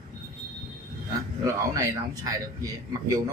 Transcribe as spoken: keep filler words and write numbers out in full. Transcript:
Đó, ổ này là không xài được gì, mặc dù nó.